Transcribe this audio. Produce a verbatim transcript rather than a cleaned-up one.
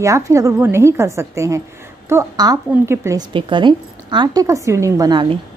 या फिर अगर वो नहीं कर सकते हैं तो आप उनके प्लेस पे करें, आटे का शिवलिंग बना लें।